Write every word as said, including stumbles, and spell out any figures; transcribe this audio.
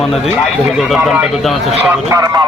মানেরই। দেখি গরুটার দামটা একটু জানার চেষ্টা করি।